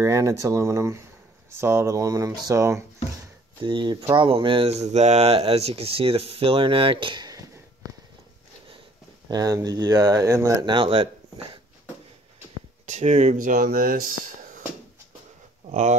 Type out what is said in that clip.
And it's aluminum, solid aluminum. So the problem is that, as you can see, the filler neck and the inlet and outlet tubes on this are